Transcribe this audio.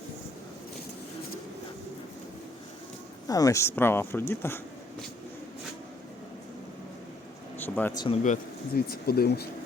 А лише справа Афродіта. Що давайте ще на бювет звідси подивимось.